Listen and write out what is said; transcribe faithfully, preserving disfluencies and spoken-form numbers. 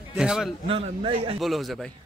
They have a no, no, no. Bulldozer, bhai.